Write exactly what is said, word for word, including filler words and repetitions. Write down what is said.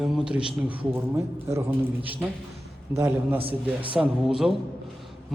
Геометричної форми, ергономічна. Далі в нас іде санвузол.